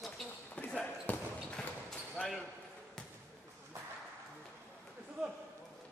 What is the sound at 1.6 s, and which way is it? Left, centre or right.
Basketball bounce, centre.